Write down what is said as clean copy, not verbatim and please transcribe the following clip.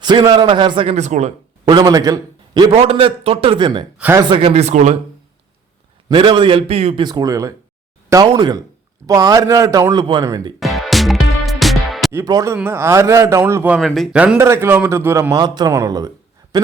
Sreenarayana higher secondary school Uzhamalakkal. ഈ പ്ലോട്ടിന്റെ തൊട്ടടുത്ത് തന്നെ higher secondary school, നിരവധി LP UP സ്കൂളുകൾ, ടൗണുകൾ. ഇപ്പോൾ ആര്യനാട് ടൗണിൽ പോകാൻ വേണ്ടി ഈ പ്ലോട്ടിൽ നിന്ന് ആര്യനാട് ടൗണിൽ പോകാൻ വേണ്ടി 2.5 കിലോമീറ്റർ ദൂരം മാത്രമാണുള്ളത്. പിന്നെ